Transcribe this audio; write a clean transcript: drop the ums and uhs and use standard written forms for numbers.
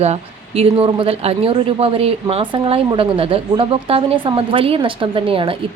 200 മുതൽ 500 രൂപ വരെ മാസങ്ങളായി മുടങ്ങുന്നത് ഗുണഭോക്താവിനെ സംബന്ധിച്ച് വലിയ നഷ്ടം തന്നെയാണ്.